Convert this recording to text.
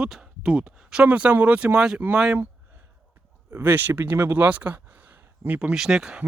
Тут, тут. Що ми в цьому році маємо? Вище підніми, будь ласка, мій помічник.